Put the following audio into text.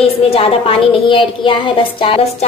इसमें ज़्यादा पानी नहीं ऐड किया है, बस चार।